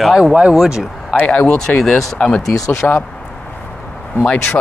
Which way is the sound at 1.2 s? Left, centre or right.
Centre.